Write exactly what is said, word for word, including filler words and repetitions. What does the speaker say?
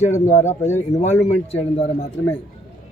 చేయడం ద్వారా, ప్రజలు ఇన్వాల్వ్మెంట్ చేయడం ద్వారా మాత్రమే.